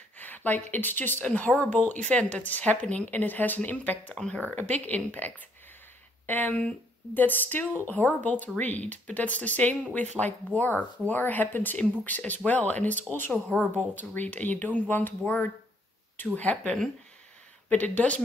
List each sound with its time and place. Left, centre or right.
0.2 s speech: left
4.1 s speech: centre
4.4 s speech: left
11.8 s speech: left